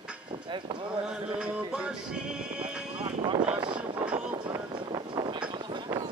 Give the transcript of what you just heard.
ভালোবাসি বাসবো ভালো।